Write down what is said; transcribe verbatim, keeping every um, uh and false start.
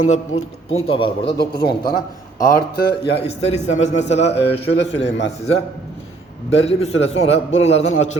Punta var burada dokuz on tane. Artı ya ister istemez mesela şöyle söyleyeyim ben size. Belirli bir süre sonra buralardan açılır.